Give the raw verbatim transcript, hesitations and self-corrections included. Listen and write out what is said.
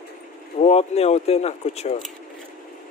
वो अपने होते हैं ना कुछ।